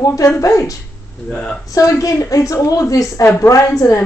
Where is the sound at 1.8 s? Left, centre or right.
Left.